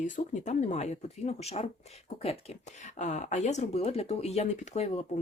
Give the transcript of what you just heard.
Сукні там немає подвійного шару кокетки. А я зробила для того, і я не підклеювала повністю.